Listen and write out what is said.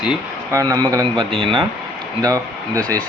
இப்போ நம்ம கிழங்கு பார்த்திங்கன்னா இந்த சைஸ்.